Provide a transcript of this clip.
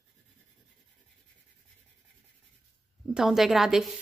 Então, o degradê